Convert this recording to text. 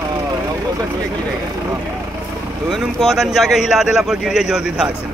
तो कहतन जाके हिला देला पर गिर जाई जल्दी धाक से।